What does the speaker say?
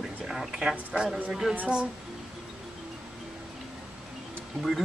To Outkast, that is a good song.